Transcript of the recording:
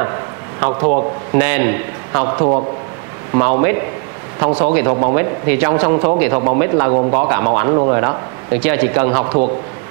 Học thuộc nền, học thuộc màu mix, thông số kỹ thuật màu mix. Thì trong thông số kỹ thuật màu mix là gồm có cả màu ảnh luôn rồi đó, được chưa? Chỉ cần học thuộc.